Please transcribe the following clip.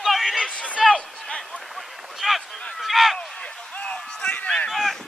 Release yourself!